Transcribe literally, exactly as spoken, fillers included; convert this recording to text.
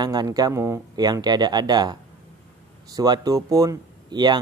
Kamu yang tiada ada suatu pun yang.